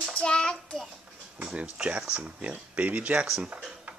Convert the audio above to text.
Jackson. His name's Jackson. Yeah, baby Jackson.